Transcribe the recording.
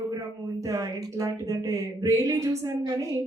Programme ఇంత ఇట్లాంటిదంటే Braille చూశాను కానీ.